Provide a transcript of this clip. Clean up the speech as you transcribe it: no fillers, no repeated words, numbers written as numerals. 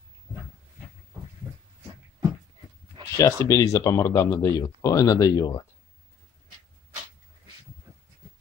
Сейчас тебе Лиза по мордам надает. Ой, надает.